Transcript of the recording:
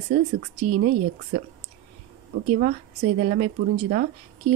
16x. ஓகேவா? So இதெல்லாமே புரிஞ்சுதான்? கீழே.